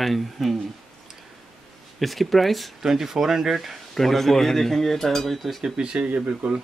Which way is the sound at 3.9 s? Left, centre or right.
Centre.